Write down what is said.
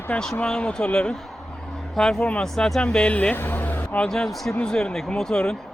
Shimano motorların performans zaten belli. Alacağınız bisikletin üzerindeki motorun.